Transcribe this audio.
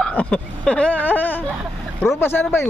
Robas, ano ba yun?